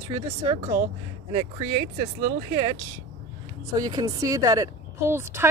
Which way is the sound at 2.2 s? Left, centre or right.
Centre.